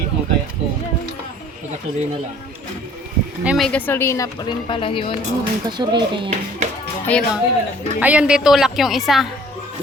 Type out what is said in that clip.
Man kaya ko. Sa gasolina lang. Ay, may gasolina pa rin pala yun. Oo, gasolina yan. Ayun oh. Ayun, di tulak yung isa.